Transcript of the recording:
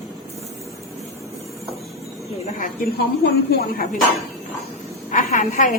นี่นะคะ กลิ่นหอมหวนๆ ค่ะพี่น้อง อาหารไทย